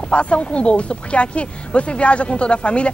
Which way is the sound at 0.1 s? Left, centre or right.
Left.